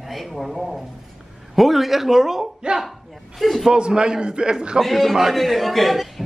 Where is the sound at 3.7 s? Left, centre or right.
Right.